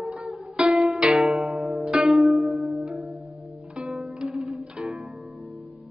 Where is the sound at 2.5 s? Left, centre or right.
Centre.